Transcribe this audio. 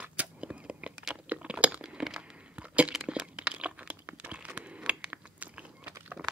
(no speech)